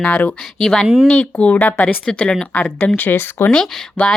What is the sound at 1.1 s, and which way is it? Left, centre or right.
Speech, left.